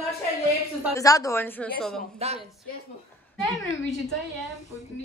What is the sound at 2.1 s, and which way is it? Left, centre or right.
Speech, right.